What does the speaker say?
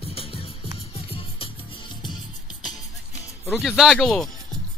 Руки за голову.